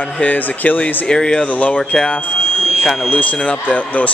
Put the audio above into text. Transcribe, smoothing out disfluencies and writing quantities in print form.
On his Achilles area, the lower calf, kind of loosening up those